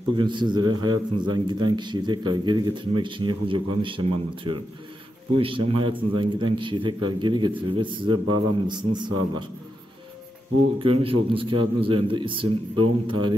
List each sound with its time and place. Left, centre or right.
0.1 s a man's voice: centre
10.8 s a man's voice: right